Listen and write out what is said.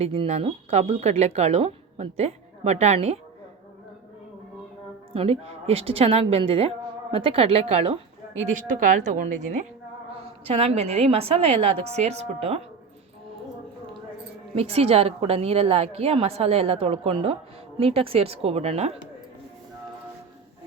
ನಾನು ಕಾಬೂಲ್ ಕಡಲೆಕಾಳು ಮತ್ತು ಬಟಾಣಿ ನೋಡಿ ಎಷ್ಟು ಚೆನ್ನಾಗಿ ಬೆಂದಿದೆ. ಮತ್ತು ಕಡಲೆಕಾಳು ಇದಿಷ್ಟು ಕಾಳು ತೊಗೊಂಡಿದ್ದೀನಿ, ಚೆನ್ನಾಗಿ ಬೆಂದಿದೆ. ಈ ಮಸಾಲೆ ಎಲ್ಲ ಅದಕ್ಕೆ ಸೇರಿಸ್ಬಿಟ್ಟು ಮಿಕ್ಸಿ ಜಾರಿಗೆ ಕೂಡ ನೀರೆಲ್ಲ ಹಾಕಿ ಆ ಮಸಾಲೆ ಎಲ್ಲ ತೊಳ್ಕೊಂಡು ನೀಟಾಗಿ ಸೇರಿಸ್ಕೊಬಿಡೋಣ.